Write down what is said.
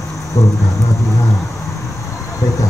กรมฐานราบที่ 5 ได้จัด